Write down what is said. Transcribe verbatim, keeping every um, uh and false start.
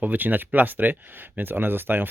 Powycinać plastry, więc one zostają.